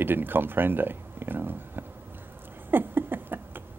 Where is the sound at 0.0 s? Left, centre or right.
Right.